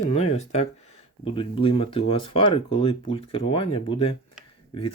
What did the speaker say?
Ну і ось так будуть блимати у вас фари, коли пульт керування буде.